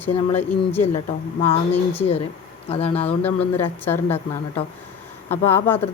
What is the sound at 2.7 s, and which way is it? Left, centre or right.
Speech, left.